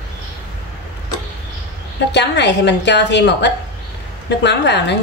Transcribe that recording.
Nước chấm này thì mình cho thêm một ít nước mắm vào nữa.